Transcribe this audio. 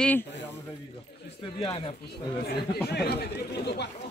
Ci stai piani.